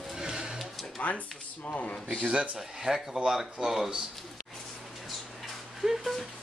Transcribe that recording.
Wait, mine's the smallest. Because that's a heck of a lot of clothes.